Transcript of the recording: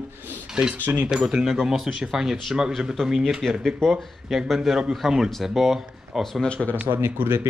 tej skrzyni, tego tylnego mostu się fajnie trzymał i żeby to mi nie pierdykło, jak będę robił hamulce, bo o, słoneczko teraz ładnie, kurde,